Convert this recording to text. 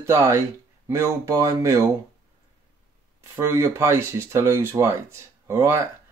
Day, meal by meal, through your paces to lose weight. Alright?